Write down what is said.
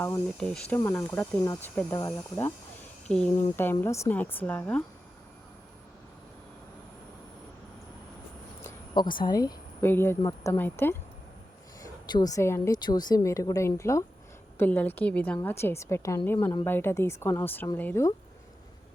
బాగుంది టేస్ట్. మనం కూడా తినొచ్చు, పెద్దవాళ్ళు కూడా ఈవినింగ్ టైంలో స్నాక్స్ లాగా. ఒకసారి వీడియో మొత్తం అయితే చూసేయండి. చూసి మీరు కూడా ఇంట్లో పిల్లలకి ఈ విధంగా చేసి పెట్టండి. మనం బయట తీసుకోని అవసరం లేదు.